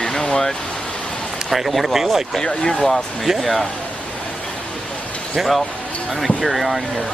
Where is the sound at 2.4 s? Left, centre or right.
Left.